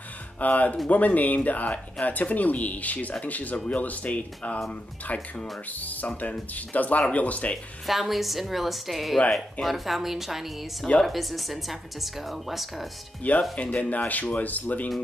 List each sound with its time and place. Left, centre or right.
0.4 s speech: left
5.7 s speech: left
7.8 s speech: centre
13.2 s speech: left